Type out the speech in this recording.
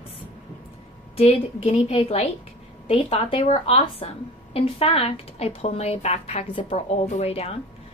Did Guinea Pig like? They thought they were awesome. In fact, I pulled my backpack zipper all the way down.